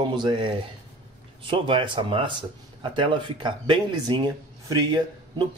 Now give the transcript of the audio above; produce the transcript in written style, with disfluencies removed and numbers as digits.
Vamos sovar essa massa até ela ficar bem lisinha, fria, no